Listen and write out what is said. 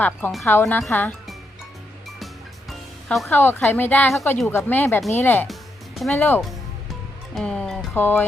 บับของเขานะคะ เขาเข้ากับใครไม่ได้เขาก็อยู่กับแม่แบบนี้แหละ ใช่ไหมลูก เออคอย